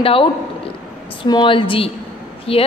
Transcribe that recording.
Out small g. Here.